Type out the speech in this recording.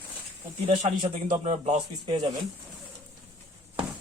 প্রতিটা শাড়ির সাথে কিন্তু আপনারা ব্লাউজ পিস পেয়ে যাবেন।